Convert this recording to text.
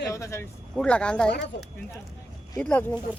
कुठला कांदा आहे? इथलाच विंचूर.